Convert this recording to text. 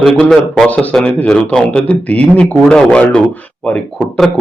Regular process అనేది జరుగుతూ ఉంటుంది. దీన్ని కూడా వాళ్ళు వారి కుట్రకు.